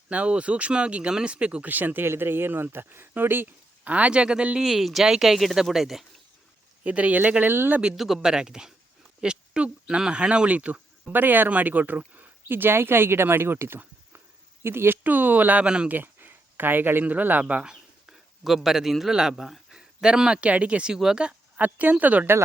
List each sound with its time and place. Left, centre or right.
0.1 s speech: centre
6.8 s speech: centre
7.8 s speech: centre
16.0 s speech: right